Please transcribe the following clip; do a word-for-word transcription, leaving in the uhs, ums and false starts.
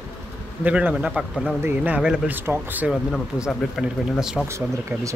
இந்த வீடியோ நம்ம என்ன பார்க்க போறோம்னா வந்து என்ன அவைலபிள் ஸ்டாக்ஸ் வந்து நம்ம புதுசாக அப்டேட் பண்ணியிருக்கோம், என்னென்ன ஸ்டாக்ஸ் வந்திருக்கு அப்படின்னு.